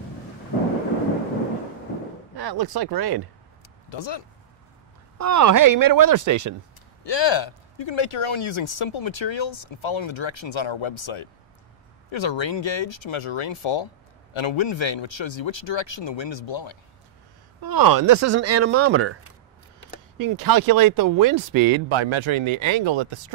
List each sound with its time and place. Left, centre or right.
2.3 s speech: right
3.9 s speech: left
5.1 s speech: right
7.0 s speech: left
17.6 s speech: right
20.2 s speech: right
21.8 s speech: right